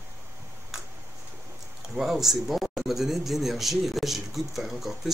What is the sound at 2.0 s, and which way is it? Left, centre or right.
Speech, centre.